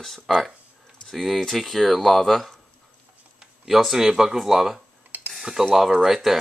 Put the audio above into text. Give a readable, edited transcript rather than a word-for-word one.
Alright, so you need to take your lava. You also need a bucket of lava. Put the lava right there.